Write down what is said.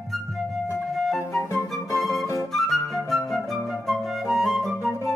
(no speech)